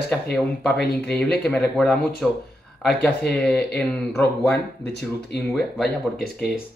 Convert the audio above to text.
Es que hace un papel increíble que me recuerda mucho al que hace en Rogue One de Chirrut Ingwe, vaya, porque es que es.